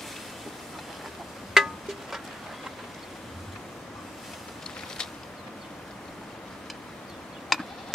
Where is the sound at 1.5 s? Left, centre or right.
Centre.